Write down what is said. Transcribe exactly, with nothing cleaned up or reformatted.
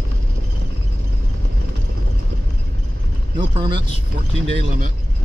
No permits, fourteen day limit.